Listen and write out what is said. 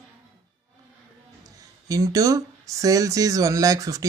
Into sales is 1,50,000.